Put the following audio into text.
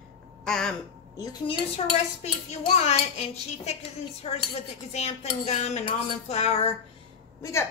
You can use her recipe if you want, and she thickens hers with xanthan gum and almond flour. We got